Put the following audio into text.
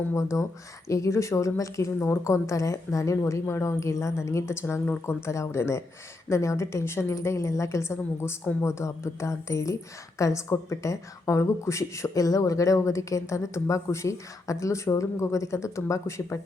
ಹೇಗಿದ್ರು ಶೋರೂಮಲ್ಲಿ ಕಿರು ನೋಡ್ಕೊತಾರೆ, ನಾನೇನು ವರಿ ಮಾಡೋ ಹಂಗಿಲ್ಲ, ನನಗಿಂತ ಚೆನ್ನಾಗಿ ನೋಡ್ಕೊತಾರೆ ಅವರೇ. ನಾನು ಯಾವುದೇ ಟೆನ್ಷನ್ ಇಲ್ಲದೆ ಇಲ್ಲೆಲ್ಲ ಕೆಲಸನೂ ಮುಗಿಸ್ಕೊಬೋದು ಹಬ್ಬದ ಅಂತ ಹೇಳಿ ಕಳಿಸ್ಕೊಟ್ಬಿಟ್ಟೆ. ಅವಳಿಗೂ ಖುಷಿ, ಎಲ್ಲ ಹೊರಗಡೆ ಹೋಗೋದಕ್ಕೆ ಅಂತಂದರೆ ತುಂಬ ಖುಷಿ, ಅದರಲ್ಲೂ ಶೋರೂಮ್ಗೆ ಹೋಗೋದಕ್ಕಂತೂ ತುಂಬ ಖುಷಿ.